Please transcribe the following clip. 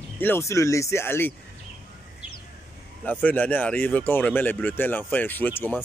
Il a aussi le laisser aller. La fin d'année arrive, quand on remet les bulletins, l'enfant échoué, tu commences.